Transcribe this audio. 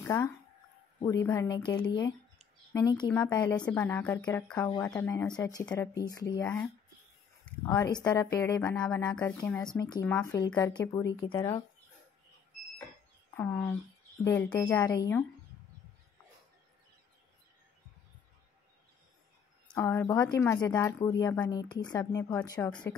का पूरी भरने के लिए। मैंने कीमा पहले से बना करके रखा हुआ था, मैंने उसे अच्छी तरह पीस लिया है और इस तरह पेड़े बना बना करके मैं उसमें कीमा फिल करके पूरी की तरह बेलते जा रही हूँ। और बहुत ही मज़ेदार पूरियाँ बनी थी, सबने बहुत शौक़ से।